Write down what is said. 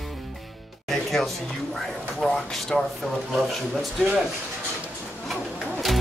Hey, Kelsey, you are a rock star. Philip loves you. Let's do it.